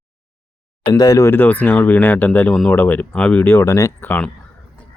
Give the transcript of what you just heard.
എന്തായാലും ഒരു ദിവസം ഞങ്ങൾ വീണയായിട്ട് എന്തായാലും ഒന്നുകൂടെ വരും. ആ വീഡിയോ ഉടനെ കാണും.